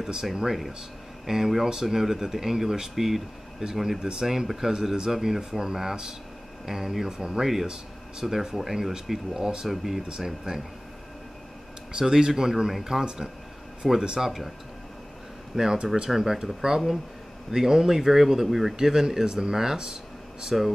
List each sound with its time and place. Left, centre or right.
1.2 s speech: centre
9.7 s speech: centre
10.0 s speech: centre
11.9 s speech: centre
15.5 s speech: centre